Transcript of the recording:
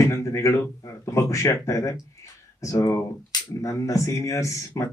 ಅಭಿನಂದನೆಗಳು. ತುಂಬಾ ಖುಷಿ ಆಗ್ತಾ ಇದೆ. ಸೊ ನನ್ನ ಸೀನಿಯರ್ಸ್.